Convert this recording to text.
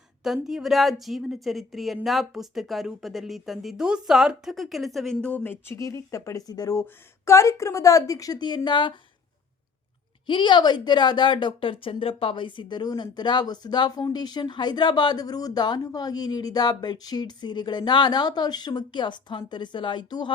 ತಂದೆಯವರ ಜೀವನ ಚರಿತ್ರೆಯನ್ನ ಪುಸ್ತಕ ರೂಪದಲ್ಲಿ ತಂದಿದ್ದು ಸಾರ್ಥಕ ಕೆಲಸವೆಂದು ಮೆಚ್ಚುಗೆ ವ್ಯಕ್ತಪಡಿಸಿದರು. ಕಾರ್ಯಕ್ರಮದ ಅಧ್ಯಕ್ಷತೆಯನ್ನ ಹಿರಿಯ ವೈದ್ಯರಾದ ಡಾಕ್ಟರ್ ಚಂದ್ರಪ್ಪ ವಹಿಸಿದ್ದರು. ನಂತರ ವಸುಧಾ ಫೌಂಡೇಶನ್ ಹೈದರಾಬಾದ್ ಅವರು ದಾನವಾಗಿ ನೀಡಿದ ಬೆಡ್ಶೀಟ್, ಸೀರೆಗಳನ್ನು ಅನಾಥಾಶ್ರಮಕ್ಕೆ ಹಸ್ತಾಂತರಿಸಲಾಯಿತು.